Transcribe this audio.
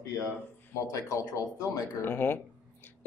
Be a multicultural filmmaker.